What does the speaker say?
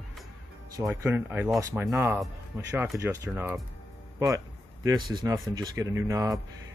So I lost my knob, my shock adjuster knob. But this is nothing, just get a new knob.